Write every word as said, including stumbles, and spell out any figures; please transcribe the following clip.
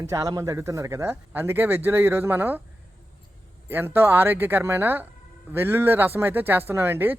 చాలామంది అడుగుతున్నారు కదా, అందుకే వెజ్లో ఈరోజు మనం ఎంతో ఆరోగ్యకరమైన వెల్లుల్లి రసం అయితే చేస్తున్నామండి.